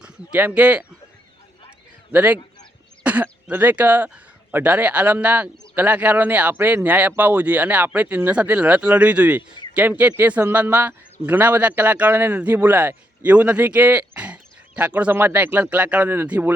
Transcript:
કેમ કે દરેક દરેક અઢારે આલમના કલાકારોને આપણે ન્યાય અપાવવો જોઈએ અને આપણે તેમના સાથે લડત લડવી જોઈએ. કેમ કે તે સન્માનમાં ઘણા બધા કલાકારોને નથી બોલાયા. એવું નથી કે ઠાકોર સમાજના એકલા જ કલાકારોને નથી બોલાયા.